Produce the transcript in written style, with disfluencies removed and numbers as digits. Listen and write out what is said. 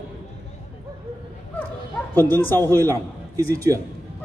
Phần thân sau hơi lỏng khi di chuyển.